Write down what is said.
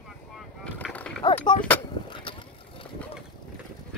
Alright, bar spin.